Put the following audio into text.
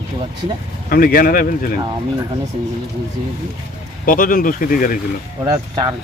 উঠতে পারছি না। আপনি জ্ঞান হারায় ফেলছিলেন? আমি ওখানে সেন্সিটিভ গেছি। কতজন দুষ্কৃতিকারী ছিল? ওরা চার।